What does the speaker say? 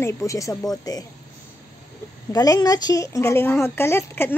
Po siya sa bote. Galing, no, Chi? Ang galing mo magkalat.